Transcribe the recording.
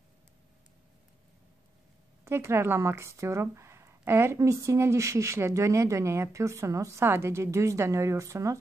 Tekrarlamak istiyorum. Eğer misineli şişle döne döne yapıyorsunuz, sadece düzden örüyorsunuz.